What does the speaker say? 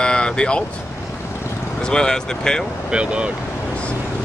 The Alt, as well as the Pale. Pale Dog.